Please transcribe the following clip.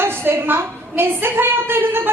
Arkadaşlarıma meslek hayatlarında.